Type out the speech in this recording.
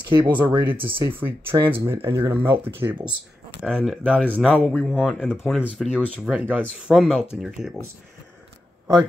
Cables are rated to safely transmit, and you're going to melt the cables. And that is not what we want, and the point of this video is to prevent you guys from melting your cables. All right,